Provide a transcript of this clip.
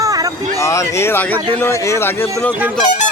আর এর আগের দিনও কিন্তু।